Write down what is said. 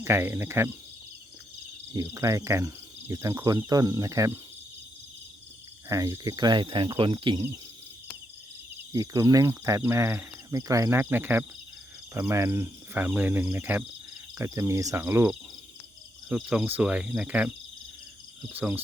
ไก่นะครับ อยู่ใกล้กัน อยู่ทางโคนต้นนะครับ อยู่ใกล้ๆทางโคนกิ่ง อีกกลุ่มหนึ่งถัดมาไม่ไกลนักนะครับ ประมาณฝ่ามือหนึ่งนะครับ ก็จะมี2ลูก รูปทรงสวยนะครับ รูปทรง